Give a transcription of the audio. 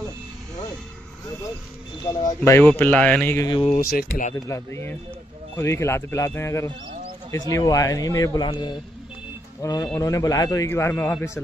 भाई वो पिल्ला आया नहीं क्योंकि वो उसे खिलाते पिलाते ही हैं, खुद ही खिलाते पिलाते हैं अगर, इसलिए वो आया नहीं। मेरे बुलाने उन्होंने बुलाया तो एक ही बार मैं वापस चला।